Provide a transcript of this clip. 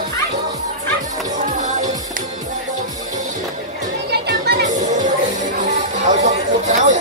ឲ្យខ្ញុំប្រកួតក្រោយ។